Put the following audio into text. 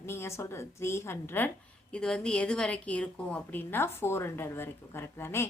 நீங்கள் சொல்கிற 300, இது வந்து எது வரைக்கும் இருக்கும் அப்படின்னா 400 வரைக்கும், கரெக்ட் தானே?